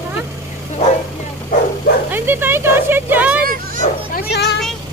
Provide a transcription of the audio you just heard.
Ha? Ay, hindi tayo kasya dyan! Kasya!